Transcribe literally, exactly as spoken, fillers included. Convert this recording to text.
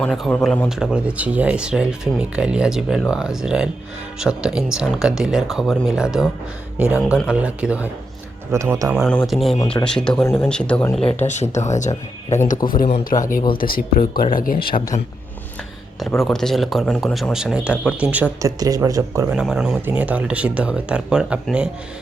মনের খবর বলার মন্ত্রটা বলে দিচ্ছি। ইয়া ইসরায়েল ফি মিকাইল ইয়া জিব্রাইল ও আজরাইল সত্য ইনসান কা দিলের খবর মিলাদো নিরাঙ্গন আল্লাহ কি হয়। প্রথমত আমার অনুমতি নিয়ে এই মন্ত্রটা সিদ্ধ করে নেবেন। সিদ্ধ করে নিলে এটা সিদ্ধ হয়ে যাবে। এটা কিন্তু কুফরি মন্ত্র, আগেই বলতেছি, প্রয়োগ করার আগে সাবধান। তারপরও করতে চাইলে করবেন, কোনো সমস্যা নেই। তারপর তিনশো তেত্রিশ বার জপ করবেন আমার অনুমতি নিয়ে, তাহলে এটা সিদ্ধ হবে। তারপর আপনি